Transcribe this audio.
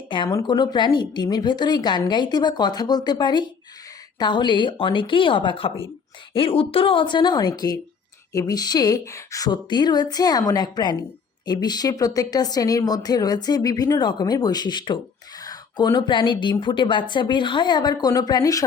এমন কোনো প্রাণী ডিমের ভেতরেই গান গাইতে বা কথা বলতে পারে? তাহলে অনেকেই অবাক হবেন। এর উত্তরও অজানা অনেকের। এ বিশ্বে সত্যিই রয়েছে এমন এক প্রাণী। এ বিশ্বের প্রত্যেকটা শ্রেণীর মধ্যে রয়েছে বিভিন্ন রকমের বৈশিষ্ট্য। কোনো প্রাণী ডিম ফুটে বাচ্চা বের হয়, আবার কোনো প্রাণী।